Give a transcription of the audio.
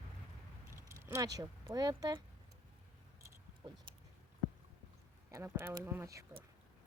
Начепити. Ой. Я неправильно начепив.